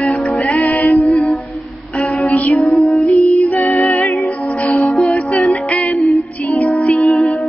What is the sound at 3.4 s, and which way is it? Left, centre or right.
Music, left.